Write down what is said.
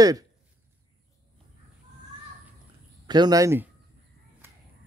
কেউ নাই নি?